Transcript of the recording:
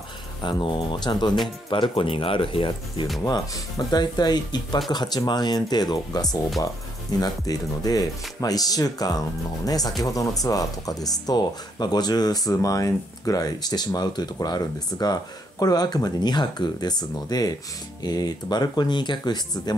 ちゃんとね、バルコニーがある部屋っていうのは、大体1泊8万円程度が相場になっているので、1週間のね、先ほどのツアーとかですと、50数万円ぐらいしてしまうというところあるんですが、これはあくまで2泊ですので、バルコニー客室で